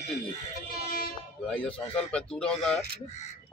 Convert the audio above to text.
5 సంవత్సరాలు పెద్ద దూరం అవుదా?